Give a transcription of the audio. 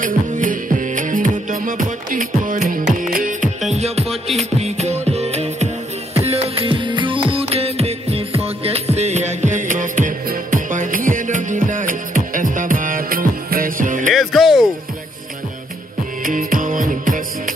You know that my body calling, and your body big. Loving you, they make me forget, say I get problem. By the end of the night, enter bathroom, fresh up. Let's go. Flex my love. I wanna impress.